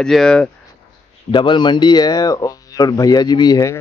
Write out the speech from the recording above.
आज डबल मंडी है और भैया जी भी है।